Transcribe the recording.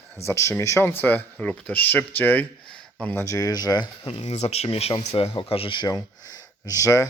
Za 3 miesiące lub też szybciej. Mam nadzieję, że za 3 miesiące okaże się, że